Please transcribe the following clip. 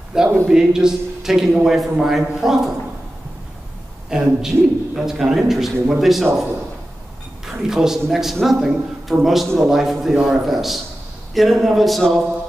That would be just taking away from my profit. And gee, that's kind of interesting. What did they sell for? Pretty close to next to nothing for most of the life of the RFS. In and of itself,